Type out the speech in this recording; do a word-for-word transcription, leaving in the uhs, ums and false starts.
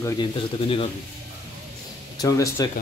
Ogarnięte, że tego nie robi. I ciągle szczeka.